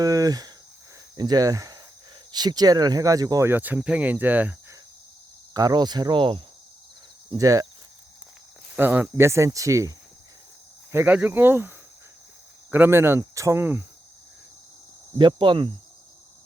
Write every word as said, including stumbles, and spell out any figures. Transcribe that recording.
이제 식재를 해가지고 요 천평에 이제 가로 세로 이제 어, 몇 센치 해가지고 그러면은 총 몇 번.